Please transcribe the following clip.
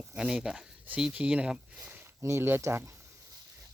อันนี้ก็ CP นะครับ อันนี้เหลือจาก